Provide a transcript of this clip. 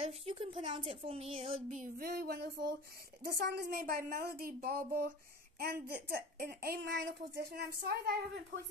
If you can pronounce it for me, it would be very wonderful. The song is made by Melody Barber, and it's in A minor position. I'm sorry that I haven't posted.